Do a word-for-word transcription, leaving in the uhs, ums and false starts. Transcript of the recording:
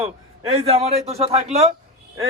এই যে আমার এই দুশো থাকলো।